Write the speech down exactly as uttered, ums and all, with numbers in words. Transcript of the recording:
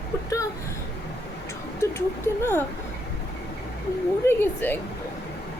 ওটা ঠকতে ঠকতে না মরে গেছে একদম।